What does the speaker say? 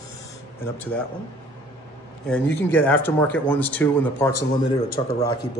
And up to that one. And you can get aftermarket ones too in the Parts Unlimited or Tucker Rocky.